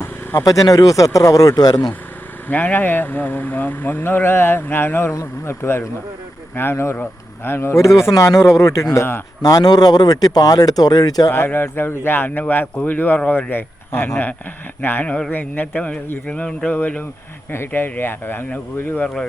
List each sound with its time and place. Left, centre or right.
0.0 s a sound: left
0.4 s speech: left
2.5 s speech: left
11.3 s speech: left
14.8 s speech: left
16.2 s a sound: centre
16.7 s speech: left